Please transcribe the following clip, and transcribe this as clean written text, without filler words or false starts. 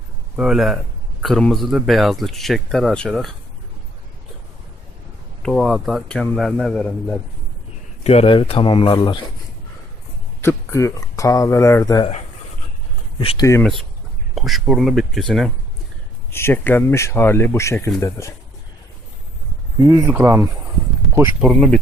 Böyle kırmızılı beyazlı çiçekler açarak doğada kendilerine verilen görevi tamamlarlar. Tıpkı kahvelerde içtiğimiz kuşburnu bitkisinin çiçeklenmiş hali bu şekildedir. 100 gram kuşburnu.